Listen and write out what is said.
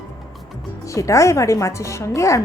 সেটাও এবারে মাছের সঙ্গে আর।